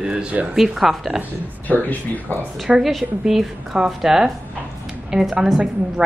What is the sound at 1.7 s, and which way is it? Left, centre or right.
Speech, left.